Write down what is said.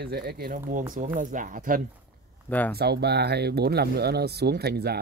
Rễ kia nó buông xuống, nó giả thân. Vâng. Sau 3 hay 4 năm nữa nó xuống thành giả.